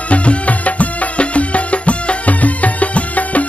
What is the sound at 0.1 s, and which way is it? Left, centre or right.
Music, left.